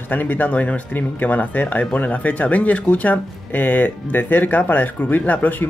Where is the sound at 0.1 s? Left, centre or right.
Left.